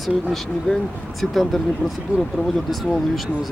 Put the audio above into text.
Сьогоднішній день ці тендерні процедури приводять до свого логічного.